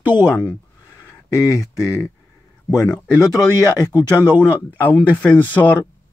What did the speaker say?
Actúan. Bueno, el otro día escuchando a un defensor.